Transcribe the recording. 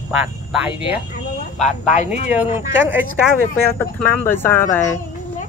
បាទដៃវាបាទដៃនេះយើងអញ្ចឹង HK វាពេលទឹកថ្នាំដោយសារតែ